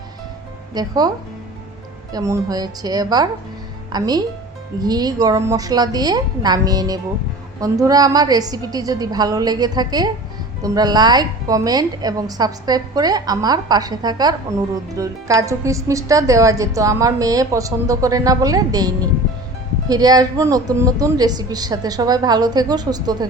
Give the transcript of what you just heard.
দেখো কেমন হয়েছে। এবার আমি ঘি গরম মশলা দিয়ে নামিয়ে নেব। বন্ধুরা, আমার রেসিপিটি যদি ভালো লেগে থাকে তোমরা লাইক, কমেন্ট এবং সাবস্ক্রাইব করে আমার পাশে থাকার অনুরোধ রইল। কাজু কিশমিশটা দেওয়া যেত, আমার মেয়ে পছন্দ করে না বলে দেইনি। ফিরে আসবো নতুন নতুন রেসিপির সাথে। সবাই ভালো থেকো, সুস্থ থেকো।